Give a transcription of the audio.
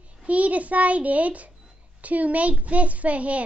He decided to make this for him.